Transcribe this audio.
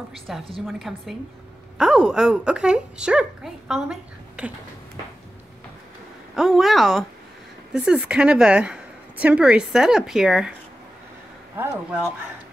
Stuff. Did you want to come see? Oh, okay, sure. Great, follow me. Okay. Oh, wow. This is kind of a temporary setup here. Oh, well,